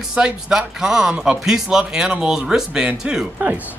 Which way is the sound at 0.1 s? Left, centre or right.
Centre.